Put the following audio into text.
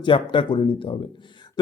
চ্যাপটা করে নিতে হবে। তো।